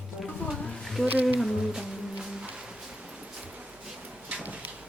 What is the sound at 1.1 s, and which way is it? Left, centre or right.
Speech, right.